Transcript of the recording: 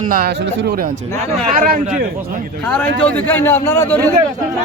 না, আসলে চুরি করে আনছে। আর আনছে ওদিকে না, আপনারা ধরে।